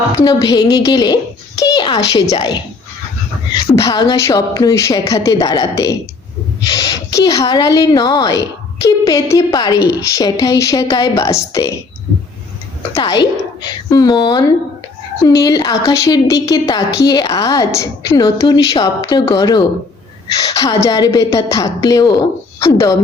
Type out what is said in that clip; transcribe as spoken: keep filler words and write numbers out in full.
স্বপ্ন ভেঙে গেলে কি আসে যায়, ভাঙা স্বপ্নই শেখাতে দাঁড়াতে। কি হারালে নয়, কি পেতে পারি সেটাই শেখায় বাঁচতে। তাই মন নীল আকাশের দিকে তাকিয়ে আজ নতুন স্বপ্ন গড়ো, হাজার ব্যথা থাকলেও দমে।